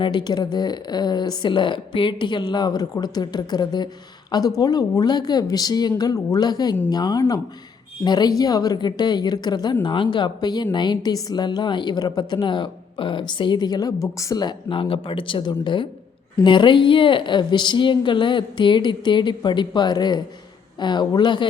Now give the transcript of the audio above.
நடிக்கிறது, சில பேட்டிகள்லாம் அவர் கொடுத்துக்கிட்டு இருக்கிறது, அதுபோல் உலக விஷயங்கள், உலக ஞானம் நிறைய அவர்கிட்ட இருக்கிறத நாங்கள் அப்போயே 90ஸ்லலாம் இவரை பற்றின செய்திகளை புக்ஸில் நாங்கள் படித்ததுண்டு. நிறைய விஷயங்களை தேடி தேடி படிப்பார். உலக.